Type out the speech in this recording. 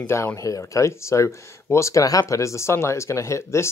Down here, okay? So what's going to happen is the sunlight is going to hit this